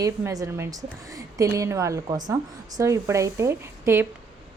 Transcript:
Tape measurements తెలియని వాళ్ళ కోసం. సో ఇప్పుడైతే టేప్.